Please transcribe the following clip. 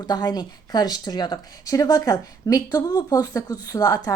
Hani karıştırıyorduk. Şimdi bakın, mektubu mu posta kutusuna atar?